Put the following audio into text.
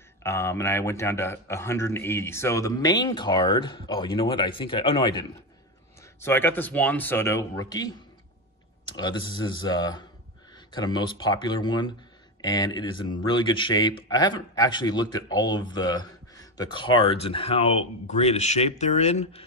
And I went down to 180. So the main card, oh, you know what? I think I, oh no, I didn't. So I got this Juan Soto rookie. This is his kind of most popular one, and it is in really good shape. I haven't actually looked at all of the cards and how great a shape they're in.